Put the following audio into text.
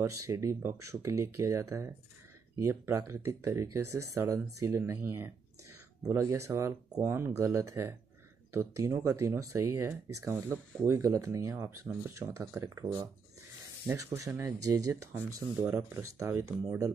और सीढ़ी बक्सों के लिए किया जाता है। ये प्राकृतिक तरीके से सड़नशील नहीं है। बोला गया सवाल कौन गलत है, तो तीनों का तीनों सही है, इसका मतलब कोई गलत नहीं है। ऑप्शन नंबर चौथा करेक्ट होगा। नेक्स्ट क्वेश्चन है, जे जे थॉम्सन द्वारा प्रस्तावित मॉडल।